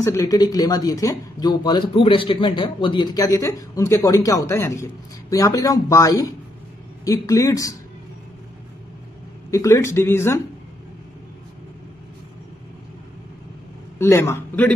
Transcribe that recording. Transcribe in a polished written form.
से रिलेटेड एक लेमा दिए थे, जो पहले से प्रूव्ड स्टेटमेंट है वो दिए थे। क्या दिए थे, उनके अकॉर्डिंग क्या होता है यहाँ देखिए। तो यहाँ पे लिख रहा हूं by Euclid's division lemma.